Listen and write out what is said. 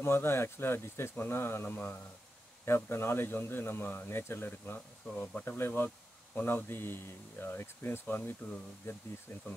மாதிரி தான் ஆக்சுவலாக டிஜிட்டைஸ் பண்ணால் நம்ம ஏகப்பட்ட நாலேஜ் வந்து நம்ம நேச்சரில் இருக்கலாம். So butterfly walk one of the experience for me to get this information.